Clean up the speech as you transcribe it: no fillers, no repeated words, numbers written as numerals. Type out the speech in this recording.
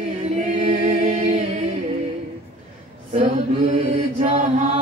सब जहां।